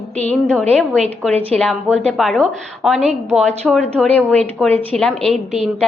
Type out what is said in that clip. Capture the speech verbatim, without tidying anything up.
দিন ধরে ওয়েট করেছিলাম, বলতে পারো অনেক বছর ধরে ওয়েট করেছিলাম এই দিনটা।